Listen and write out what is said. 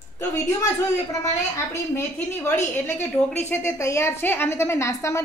તો વિડીયોમાં જોયું એ પ્રમાણે આપણી મેથીની વડી એટલે કે ઢોકળી છે તે તૈયાર છે. અને તમે નાસ્તામાં